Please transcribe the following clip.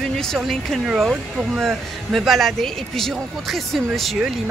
Venue sur Lincoln Road pour me balader et puis j'ai rencontré ce monsieur.